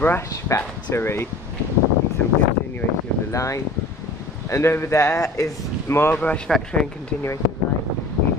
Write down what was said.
Brush factory and some continuation of the line. And over there is more brush factory and continuation of the line. You